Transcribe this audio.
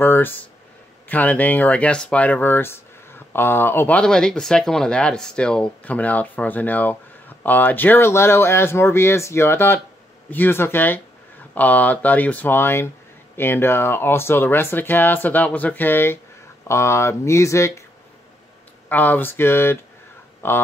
Verse kind of thing, or I guess Spider-Verse. Oh, by the way, I think the second one of that is still coming out, as far as I know. Jared Leto as Morbius, I thought he was okay. Thought he was fine. And also the rest of the cast, I thought was okay. Music was good.